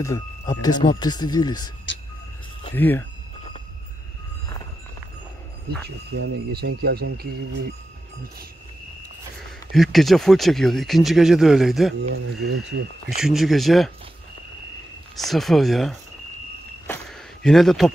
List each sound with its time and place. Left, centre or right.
0.0 s speech: centre
2.7 s speech: centre
5.9 s speech: right
9.7 s speech: centre
12.0 s speech: right
13.2 s speech: centre
15.1 s speech: centre
16.8 s a sound: centre